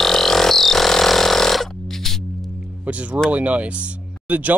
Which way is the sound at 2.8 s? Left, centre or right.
Right.